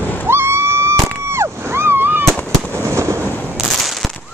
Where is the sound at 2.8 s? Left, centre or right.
Right.